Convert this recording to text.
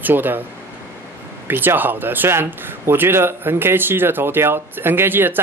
做的比较好的。虽然我觉得 MK7 的头雕，MK7 的。